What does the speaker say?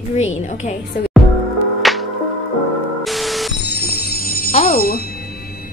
Green. Okay, so. Oh.